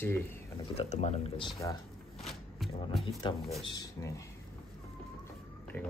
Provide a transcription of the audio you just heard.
Karena kita temanan guys ya. Ini warna hitam guys nih.